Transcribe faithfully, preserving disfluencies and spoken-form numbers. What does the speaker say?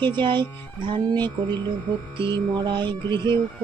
যায়। ধান্যে করিল ভক্তি মরাই গৃহে।